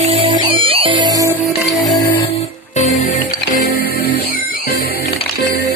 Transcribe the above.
(no speech)